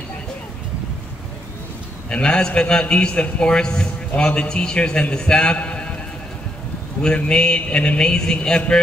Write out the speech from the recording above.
And last but not least, of course, all the teachers and the staff who have made an amazing effort.